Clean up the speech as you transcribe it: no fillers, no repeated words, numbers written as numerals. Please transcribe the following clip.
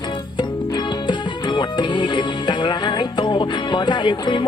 งวดนี้เด่นดังหลายโตบ่ได้คุย